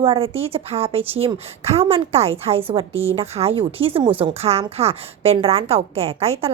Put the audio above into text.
วาไรตี้จะพาไปชิม ข้าวมันไก่ไทยสวัสดีนะคะ อยู่ที่สมุทรสงครามค่ะ เป็นร้านเก่าแก่ใกล้ตลาด